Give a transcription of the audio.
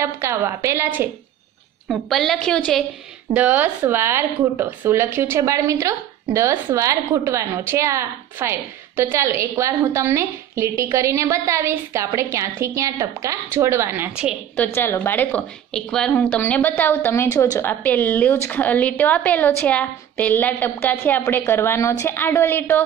ટપકાઓ આપેલા છે. ઉપર લખ્યું છે 10 વાર ઘૂંટો. શું લખ્યું છે બાળમિત્રો? 10 વાર ઘૂંટવાનો છે આ 5. તો ચાલો એકવાર હું તમને લીટી કરીને બતાવીશ કે આપણે ક્યાંથી ક્યાં ટપકા જોડવાના છે. તો ચાલો બાળકો, એકવાર હું તમને બતાવું, તમે જોજો. આ પહેલું જ લીટો આપેલો છે. આ પહેલા ટપકાથી આપણે કરવાનો છે આડો લીટો.